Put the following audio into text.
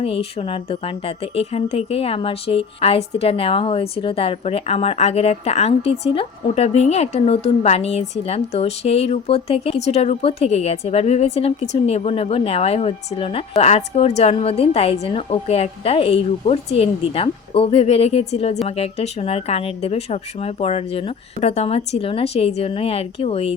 এই সোনার দোকানটাতে। এখান থেকেই আমার সেই আইসিটা নেওয়া হয়েছিল। তারপরে আমার আগের একটা আংটি ছিল, ওটা ভেঙে একটা নতুন বানিয়েছিলাম। তো সেই রূপোর থেকে কিছুটা রূপো থেকে গেছে। এবার ভেবেছিলাম কিছু নেব নেব, নেওয়াই হচ্ছিল না। তো আজকে ওর জন্মদিন, তাই জন্য ওকে একটা এই রূপোর চেন দিলাম। ও ভেবে রেখেছিল যে আমাকে একটা সোনার কানের দেবে সবসময় পরার জন্য, ওটা তো আমার ছিল না, সেই জন্যই আর কি ওই।